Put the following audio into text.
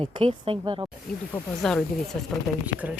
Кисень вироб. Іду по базару і дивіться, ось продають кришку.